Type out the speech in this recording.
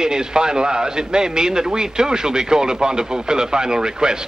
In his final hours, it may mean that we too shall be called upon to fulfill a final request.